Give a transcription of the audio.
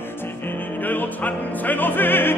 Sie wiegen und tanzen und